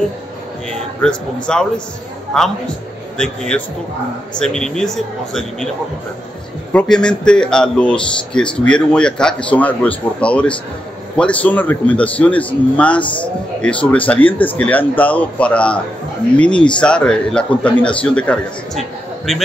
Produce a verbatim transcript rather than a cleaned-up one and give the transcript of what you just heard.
Eh, responsables ambos de que esto se minimice o se elimine por completo. Propiamente a los que estuvieron hoy acá, que son agroexportadores, ¿cuáles son las recomendaciones más eh, sobresalientes que le han dado para minimizar eh, la contaminación de cargas? Sí.